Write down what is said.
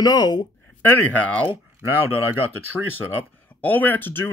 No. Anyhow, now that I got the tree set up, all we have to do